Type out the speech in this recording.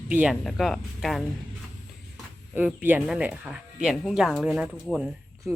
เปลี่ยนแล้วก็การ เปลี่ยนนั่นแหละค่ะ เปลี่ยนทุกอย่างเลยนะทุกคนคือ